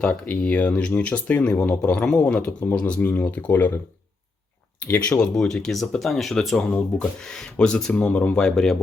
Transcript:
Так і нижньої частини, воно програмоване, тобто можна змінювати кольори. Якщо у вас будуть якісь запитання щодо цього ноутбука, ось за цим номером в Viber або